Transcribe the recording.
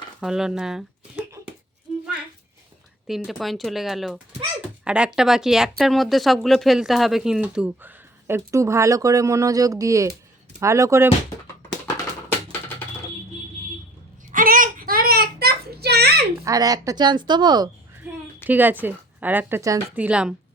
হলো না। তিনটে পয়েন্ট চলে গেল, আর একটা বাকি। একটার মধ্যে সবগুলো ফেলতে হবে কিন্তু, একটু ভালো করে মনোযোগ দিয়ে, ভালো করে। আরে আরে, একটা চান্স। আর একটা চান্স দেবো, ঠিক আছে, আর একটা চান্স দিলাম।